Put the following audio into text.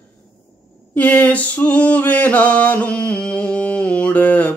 இயேசுவே நானும் மூட.